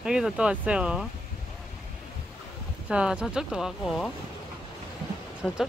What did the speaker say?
여기도 또 왔어요. 자, 저쪽도 와고 저쪽.